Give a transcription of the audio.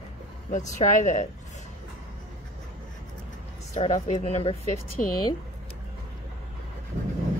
Let's try this. Start off, we have the number 15.